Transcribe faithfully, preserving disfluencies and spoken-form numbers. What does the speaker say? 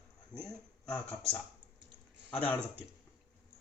ആ കബ്സ, അതാണ് സത്യം.